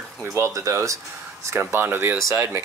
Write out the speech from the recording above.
We welded those. It's gonna bond to the other side, make